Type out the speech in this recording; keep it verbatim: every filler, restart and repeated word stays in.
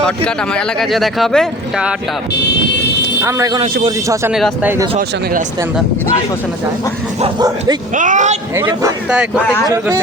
Shortcut আমার এলাকায় যে দেখা হবে, টাটা। আমরা এখন এসে পড়ছি শ্মশানের রাস্তায়। এই যে শ্মশানের রাস্তায় আমরা এদিকে শ্মশানে যাই। এই এই যে কুত্তায় কুত্তায় কি শুরু করছে।